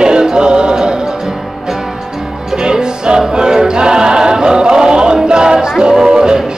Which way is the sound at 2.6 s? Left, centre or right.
Right.